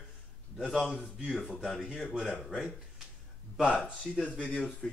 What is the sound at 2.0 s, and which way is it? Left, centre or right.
Speech, centre.